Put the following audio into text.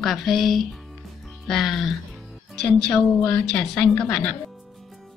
Cà phê và trân châu trà xanh các bạn ạ.